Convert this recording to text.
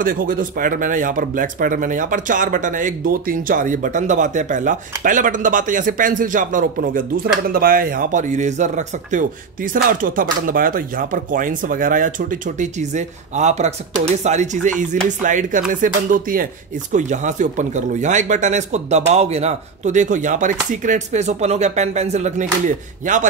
देखोगे तो स्पाइडरमैन है, यहाँ पर ब्लैक स्पाइडरमैन है, यहाँ पर 4 बटन है, 1 2 3 4। ये बटन दबाते हैं, पहला बटन दबाते हैं, यहाँ से pencil sharpener open हो गया। दूसरा बटन दबाया, यहाँ पर इरेजर रख सकते हो। तीसरा और चौथा बटन दबाया तो यहाँ पर कॉइन्स वगैरह या छोटी छोटी चीजें आप रख सकते हो। और ये सारी चीजें इजीली स्लाइड करने से बंद होती हैं। इसको यहाँ से ओपन कर लो। यहाँ एक बटन है, इसको दबाओगे ना तो देखो यहाँ पर एक secret space open हो गया पेन पेंसिल रखने के लिए। यहाँ पर